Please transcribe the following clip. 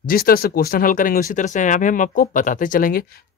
जिस तरह से क्वेश्चन हल करेंगे उसी तरह से यहाँ पे हम आपको बताते चलेंगे।